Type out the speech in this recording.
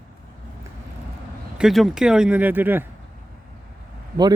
그 좀 깨어있는 애들은 머리.